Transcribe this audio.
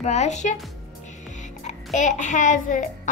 Brush. It has